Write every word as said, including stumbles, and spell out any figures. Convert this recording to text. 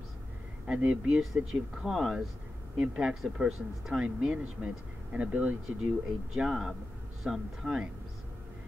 And the abuse that you've caused impacts a person's time management and ability to do a job sometimes.